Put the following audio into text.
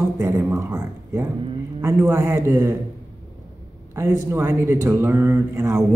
That in my heart, yeah? I knew I had to, I just knew I needed to learn, and I